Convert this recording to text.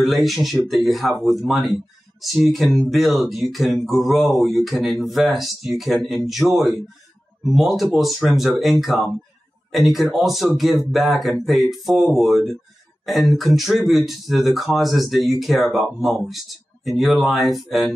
Relationship that you have with money. So you can build, you can grow, you can invest, you can enjoy multiple streams of income, and you can also give back and pay it forward and contribute to the causes that you care about most in your life and